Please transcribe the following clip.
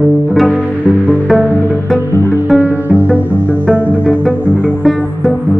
(no speech)